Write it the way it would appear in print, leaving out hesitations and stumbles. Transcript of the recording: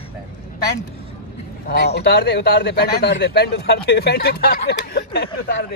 Pant. हाँ उतार दे, उतार दे, पैंट उतार दे, पैंट उतार दे, पैंट उतार दे, पैंट उतार दे।